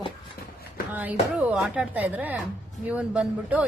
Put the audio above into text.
ಇಬ್ರು ಆಟ ಆಡ್ತಾ ಇದ್ರೆ ಇವನ್ ಬಂದ್ಬಿಟ್ಟು.